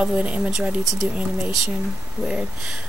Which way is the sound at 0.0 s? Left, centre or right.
Centre.